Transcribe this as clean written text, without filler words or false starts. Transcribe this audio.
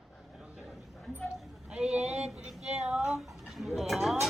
예, 드릴게요. 주세요.